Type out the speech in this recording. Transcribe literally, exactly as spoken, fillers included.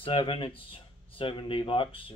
Seven, it's seventy bucks.